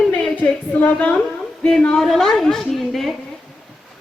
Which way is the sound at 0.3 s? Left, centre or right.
Left.